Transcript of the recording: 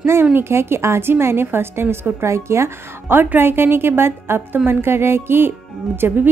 इतना यूनिक है कि आज ही मैंने फर्स्ट टाइम इसको ट्राई किया और ट्राई करने के बाद अब तो मन कर रहा है कि जब भी।